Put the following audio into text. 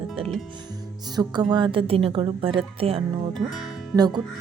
ಸುಖವಾದ ದಿನಗಳು ಬರುತ್ತೆ ಅನ್ನೋದು ನಗು.